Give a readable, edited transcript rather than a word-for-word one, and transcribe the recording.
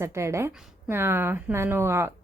Saturday ನಾನು.